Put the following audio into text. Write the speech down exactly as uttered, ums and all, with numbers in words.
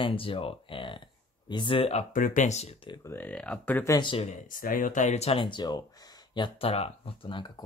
レンジを、えー、with Apple Pencil ということで、Apple Pencil でスライドタイルチャレンジをやったら、もっとなんかこう、